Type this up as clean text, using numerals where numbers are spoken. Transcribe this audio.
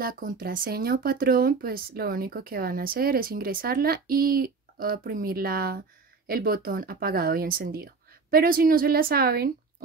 La contraseña o patrón, pues lo único que van a hacer es ingresarla y oprimir el botón apagado y encendido. Pero si no se la saben,